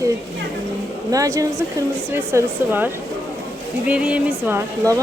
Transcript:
Mercanımızın kırmızısı ve sarısı var. Biberiyemiz var.